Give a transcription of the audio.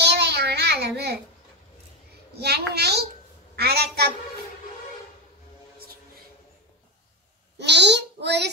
தேவையான அளவு எண்ணெய் அரை கப், நெய் ஒரு.